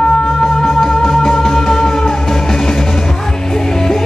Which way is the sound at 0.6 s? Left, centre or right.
Centre.